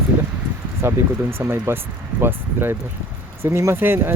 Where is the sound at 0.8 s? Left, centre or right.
Right.